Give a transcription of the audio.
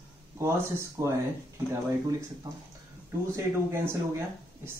Cos square theta by 2 लिख सकता हूँ। 2 से 2 कैंसिल हो गया, इस।